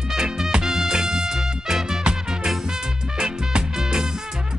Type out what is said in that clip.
(no speech)